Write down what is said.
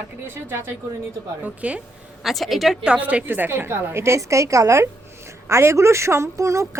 মার্কেটে এসে যাচাই করে নিতে পারেন। ওকে, আচ্ছা, এটার টপটা একটু দেখান। এটা স্কাই কালার, আর এগুলো সম্পূর্ণ।